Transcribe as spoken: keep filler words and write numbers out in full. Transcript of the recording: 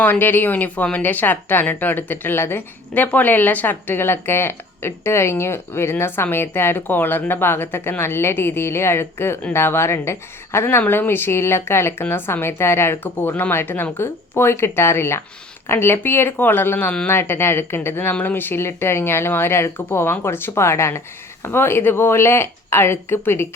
മോന്റെ ഒരു യൂണിഫോമിന്റെ ഷർട്ടാണ് കേട്ടോ എടുത്തിട്ടുള്ളത്. ഇതേപോലെയുള്ള ഷർട്ടുകളൊക്കെ ഇട്ട് കഴിഞ്ഞ് വരുന്ന സമയത്ത് ആ ഒരു കോളറിന്റെ ഭാഗത്തൊക്കെ നല്ല രീതിയിൽ അഴുക്ക് ഉണ്ടാവാറുണ്ട്. അത് നമ്മൾ മെഷീനിലൊക്കെ അലക്കുന്ന സമയത്ത് ആ ഒരു അഴുക്ക് പൂർണ്ണമായിട്ട് നമുക്ക് പോയി കിട്ടാറില്ല. കണ്ടില്ലേ, ഇപ്പോൾ ഈ ഒരു കോളറിൽ നന്നായിട്ട് തന്നെ അഴുക്കുണ്ട്. ഇത് നമ്മൾ മെഷീനിലിട്ട് കഴിഞ്ഞാലും ആ ഒരു അഴുക്ക് പോവാൻ കുറച്ച് പാടാണ്. അപ്പോൾ ഇതുപോലെ അഴുക്ക് പിടിക്കും.